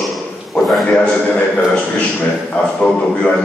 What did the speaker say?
Όταν χρειάζεται να υπερασπίσουμε αυτό το οποίο